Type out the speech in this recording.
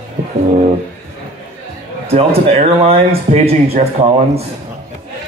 Delta Airlines paging Jeff Collins.